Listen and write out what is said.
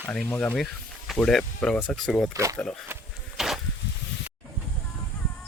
आणि मग आमी फुडें प्रवासाक सुरवात करतलो.